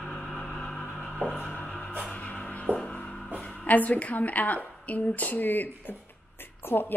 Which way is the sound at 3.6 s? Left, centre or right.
Left.